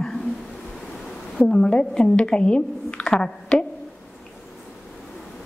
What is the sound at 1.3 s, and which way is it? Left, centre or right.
A woman's voice, centre.